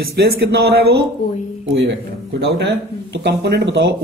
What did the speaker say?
Displace कितना हो रहा है वो? OA vector. कोई डाउट है? तो कंपोनेंट बताओ।